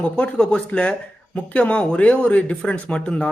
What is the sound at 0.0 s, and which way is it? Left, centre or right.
Speech, left.